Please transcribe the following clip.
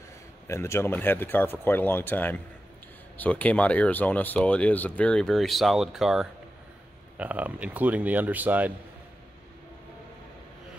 And the gentleman had the car for quite a long time. So it came out of Arizona, so it is a very, very solid car, including the underside.